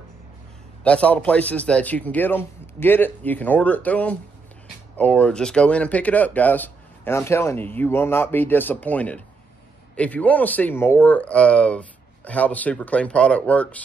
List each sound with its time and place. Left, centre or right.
0.8 s speech: centre